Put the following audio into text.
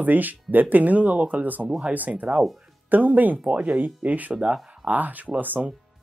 Vez, dependendo da localização do raio central, também pode aí estudar a articulação.